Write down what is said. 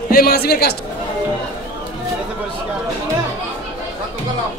এই মাসিমের কাজ।